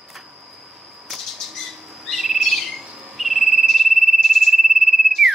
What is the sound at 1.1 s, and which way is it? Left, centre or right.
Bird, centre.